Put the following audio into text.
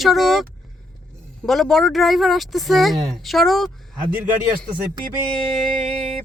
সরো, বলো বড় ড্রাইভার আসতেছে। হ্যাঁ। সরো। হাদির গাড়ি আসতেছে, পিপি।